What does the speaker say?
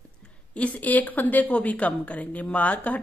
इस एक फंदे को भी कम करेंगे। मार्क।